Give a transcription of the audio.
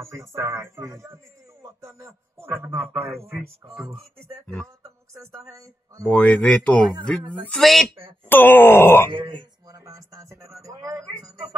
Pitää kiinni. Tämä päin vittu. Voi vitu, vittu! Ensi vuonna päästään sinne Radio.